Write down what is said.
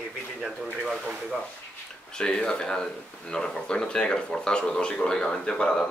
Difícil y ante un rival complicado. Sí, al final nos reforzó y nos tiene que reforzar, sobre todo psicológicamente, para dar.